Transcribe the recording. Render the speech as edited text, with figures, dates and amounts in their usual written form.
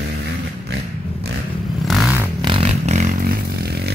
(no speech)